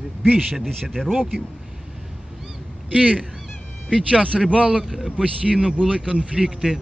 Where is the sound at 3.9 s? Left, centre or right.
Right.